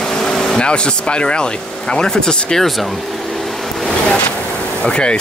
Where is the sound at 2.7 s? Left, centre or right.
Centre.